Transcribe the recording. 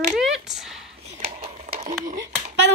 It. By the